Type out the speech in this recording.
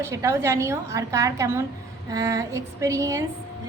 সেটাও জানিও, আর কার কেমন এক্সপেরিয়েন্স।